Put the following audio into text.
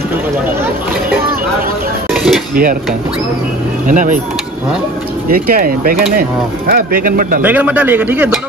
बिहार का है ना भाई? हाँ। ये क्या है, बैगन है? हाँ, बैगन मत डालो। बैगन मत डालिएगा, ठीक है? दोनों।